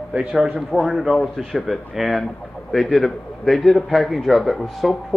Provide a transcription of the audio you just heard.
They charged them $400 to ship it, and they did a packing job that was so poor.